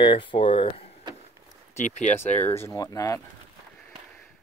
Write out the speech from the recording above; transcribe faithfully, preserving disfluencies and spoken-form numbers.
For D P S errors and whatnot.